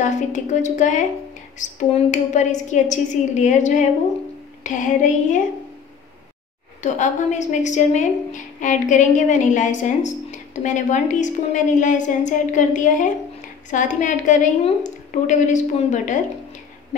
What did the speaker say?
काफ़ी थिक हो चुका है। स्पून के ऊपर इसकी अच्छी सी लेयर जो है वो ठहर रही है। तो अब हम इस मिक्सचर में ऐड करेंगे वनीला एसेंस। तो मैंने 1 teaspoon vanilla essence add कर दिया है। साथ ही मैं ऐड कर रही हूँ 2 tablespoon butter.